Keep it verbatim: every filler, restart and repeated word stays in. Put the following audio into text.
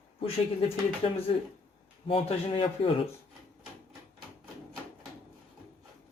Bu şekilde filtremizi montajını yapıyoruz.